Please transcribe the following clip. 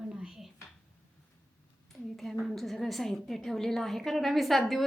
पण आहे. तर इथे आम्ही आमचं सगळं साहित्य ठेवलेलं आहे, कारण आम्ही 7 दिवस.